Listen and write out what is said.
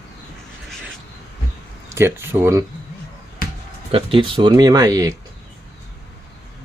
70ก็ติดศูนย์มีมาอีก